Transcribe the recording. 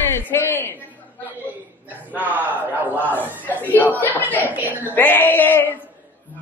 His hand. Nah, y'all wild. He's dipping it. There is.